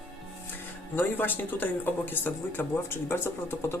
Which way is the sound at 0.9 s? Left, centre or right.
Left.